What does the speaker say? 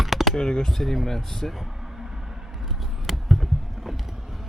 Şöyle göstereyim ben size.